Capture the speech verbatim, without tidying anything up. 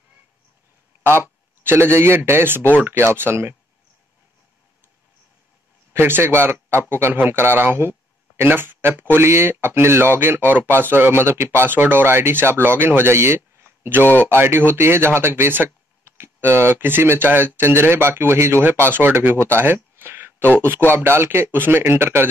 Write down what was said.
आप चले जाइए डैशबोर्ड के ऑप्शन में। फिर से एक बार आपको कंफर्म करा रहा हूँ, इनफ ऐप खोलिए, अपने लॉगिन और पासवर्ड मतलब कि पासवर्ड और आईडी से आप लॉगिन हो जाइए। जो आईडी होती है जहां तक बेशक किसी में चाहे चेंज रहे, बाकी वही जो है पासवर्ड भी होता है, तो उसको आप डाल के उसमें इंटर कर।